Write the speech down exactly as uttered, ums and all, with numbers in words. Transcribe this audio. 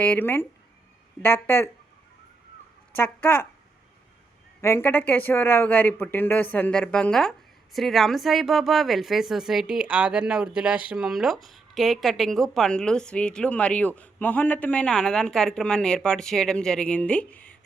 Chairman doctor చక్క వెంకట కేశవరావు గారి పుట్టినరోజు సందర్భంగా శ్రీ రామసాయిబాబా వెల్ఫేర్ సొసైటీ ఆదరణ వృద్ధులాశ్రమంలో కేక్ కటింగు, పండ్లు, స్వీట్లు మరియు మహోన్నతమైన అన్నదాన కార్యక్రమాన్ని ఏర్పాటు చేయడం జరిగింది.